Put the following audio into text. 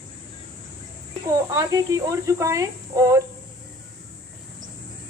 को आगे की ओर झुकाएं और।